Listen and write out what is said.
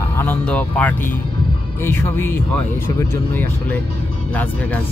আনন্দ, party এইসবই হয়। এইসবের জন্যই আসলে লাস ভেগাস।